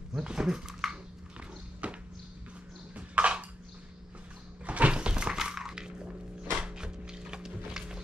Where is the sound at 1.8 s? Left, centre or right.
Right.